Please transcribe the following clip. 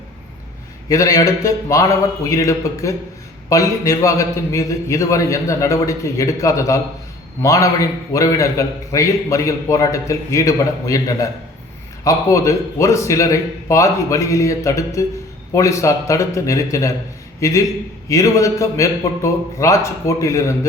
இதனையடுத்து மாணவன் உயிரிழப்புக்கு பள்ளி நிர்வாகத்தின் மீது இதுவரை எந்த நடவடிக்கை எடுக்காததால் மாணவனின் உறவினர்கள் ரயில் மறியல் போராட்டத்தில் ஈடுபட முயன்றனர். அப்போது ஒரு சிலரை பாதி வழியிலேயே தடுத்து போலீசார் தடுத்து நிறுத்தினர். இதில் 20க்கும் மேற்பட்டோர் ராஜ்கோட்டிலிருந்து.